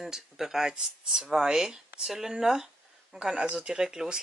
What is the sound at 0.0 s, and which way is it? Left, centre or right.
Speech, centre.